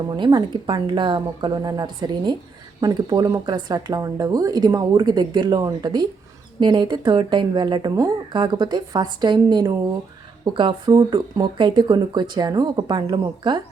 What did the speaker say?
మనకి పండ్ల మొక్కలు ఉన్న నర్సరీని, మనకి పూల మొక్కలు అసలు అట్లా ఉండవు. ఇది మా ఊరికి దగ్గరలో ఉంటుంది. నేనైతే థర్డ్ టైం వెళ్ళటము. కాకపోతే ఫస్ట్ టైం నేను ఒక ఫ్రూట్ మొక్క అయితే కొనుక్కొచ్చాను, ఒక పండ్ల మొక్క.